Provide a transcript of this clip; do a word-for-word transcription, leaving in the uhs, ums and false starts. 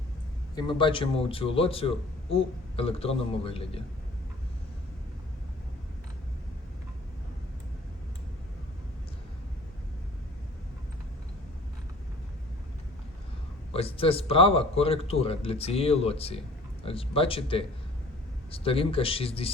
І ми бачимо цю лоцію у електронному вигляді. Ось це справа коректура для цієї лоції. Ось бачите, сторінка шістдесят.